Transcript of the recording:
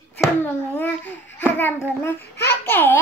선물은 화장품을 할게요.